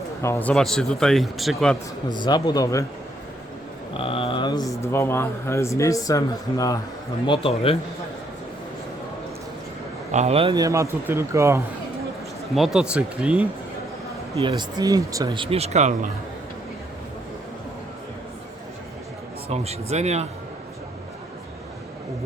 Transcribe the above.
O, zobaczcie tutaj przykład zabudowy z miejscem na motory. Ale nie ma tu tylko motocykli, jest i część mieszkalna. Są siedzenia.